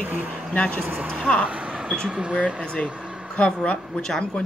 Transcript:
Not just as a top, but you can wear it as a cover up, which I'm going